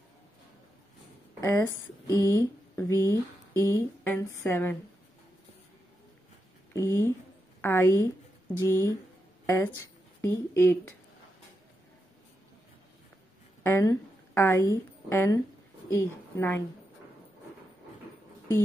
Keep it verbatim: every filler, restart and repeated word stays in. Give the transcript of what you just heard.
S E V E N seven, E I G H T eight, N I N E nine.